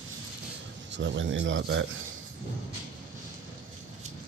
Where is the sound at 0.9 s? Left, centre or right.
Right.